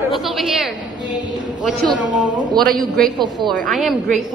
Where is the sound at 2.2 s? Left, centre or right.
Centre.